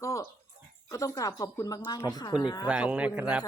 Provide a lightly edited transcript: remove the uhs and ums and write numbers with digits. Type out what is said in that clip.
ก็ต้องกราบขอบคุณมากๆนะคะ ขอบคุณอีกครั้งนะครับ